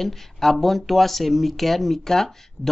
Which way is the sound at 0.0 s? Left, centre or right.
Centre.